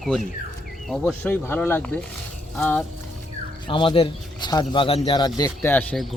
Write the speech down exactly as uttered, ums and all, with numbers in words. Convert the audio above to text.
করি, অবশ্যই ভালো লাগবে। আর আমাদের ছাদ বাগান যারা দেখতে আসে।